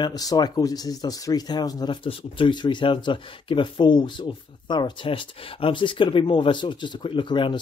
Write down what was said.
Amount of cycles, it says it does 3,000. I'd have to sort of do 3,000 to give a full sort of thorough test. So this could have been more of a sort of just a quick look around and